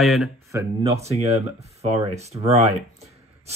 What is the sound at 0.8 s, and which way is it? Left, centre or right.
Speech, centre.